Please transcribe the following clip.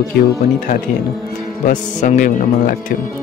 के हो पनि थाहा थिएन, बस सँगै हुन मन लाग्थ्यो।